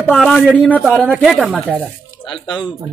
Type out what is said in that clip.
तारां जेह्ड़ियां न, तारें दा केह् करना चाहिदा?